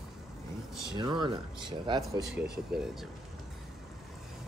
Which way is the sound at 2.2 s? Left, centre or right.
Centre.